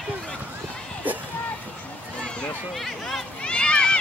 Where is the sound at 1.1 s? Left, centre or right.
Right.